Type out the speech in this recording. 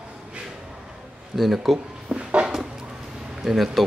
Đây là cúc. Đây là tùng.